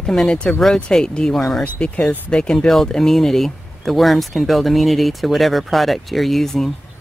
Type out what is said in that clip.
Recommended to rotate dewormers because they can build immunity. The worms can build immunity to whatever product you're using.